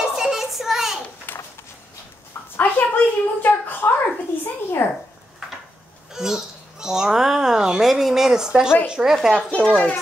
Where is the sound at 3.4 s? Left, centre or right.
Left.